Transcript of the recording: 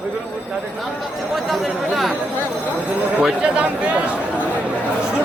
দাম।